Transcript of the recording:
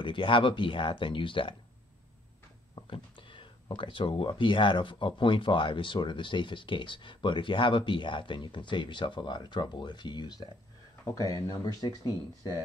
But if you have a p hat, then use that. Okay, so a p hat of 0.5 is sort of the safest case. But if you have a p hat, then you can save yourself a lot of trouble if you use that. Okay, and number 16 says,